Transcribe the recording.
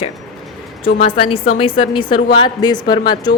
ચોમાસાની સમયસરની શરૂઆત દેશભરમાં.